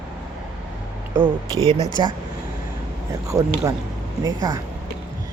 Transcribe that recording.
โอเคนะจ๊ะ เดี๋ยวคนก่อนนี่ค่ะ